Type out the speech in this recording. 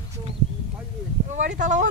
Wadi talawan.